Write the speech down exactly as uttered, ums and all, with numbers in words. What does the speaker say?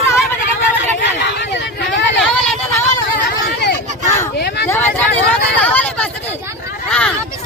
రావాలంటే రావాలి. రేవంత్ రెడ్డి రోజు రావాలి బస్సుకి. ఆ.